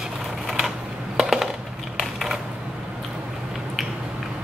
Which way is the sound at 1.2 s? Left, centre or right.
Centre.